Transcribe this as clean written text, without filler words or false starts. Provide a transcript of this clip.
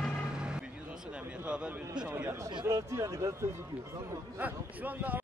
Bilginiz olsun, emniyete haber verilmiş ama gelmemiş. Fotoğrafçı yani gazeteci diyor. Şu anda.